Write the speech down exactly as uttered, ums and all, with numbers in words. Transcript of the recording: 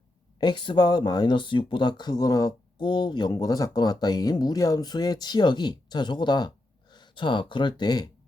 X가 마이너스 육보다 크거나 같고 영보다 작거나 같다인 무리함수의 치역이 자, 저거다. 자, 그럴 때.